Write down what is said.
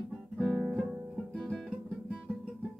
(no speech)